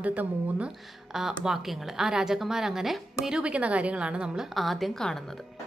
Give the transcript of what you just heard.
ആദ്യത്തെ 3 വാക്യങ്ങൾ ആ രാജാക്കന്മാരങ്ങനെ നിരൂപിക്കുന്ന കാര്യങ്ങളാണ് നമ്മൾ ആദ്യം കാണുന്നത്.